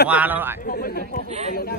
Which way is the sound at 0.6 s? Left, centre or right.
Left.